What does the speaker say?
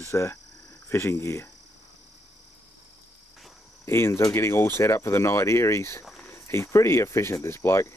Fishing gear. Ian's getting all set up for the night here. He's pretty efficient, this bloke.